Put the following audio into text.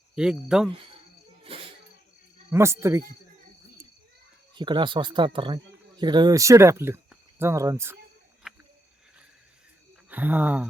एकदम मस्तपैकी. इकडं असं असतं तर नाही, इकडं शेड आहे आपलं जनावरांचं. हां.